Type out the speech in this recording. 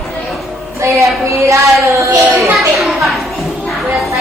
เตะฟรีได้เลย เตะก่อน